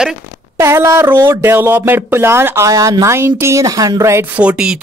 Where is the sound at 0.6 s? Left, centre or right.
Right.